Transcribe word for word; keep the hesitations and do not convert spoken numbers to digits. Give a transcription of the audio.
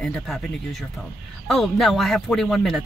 End up having to use your phone. Oh, no, I have forty-one minutes.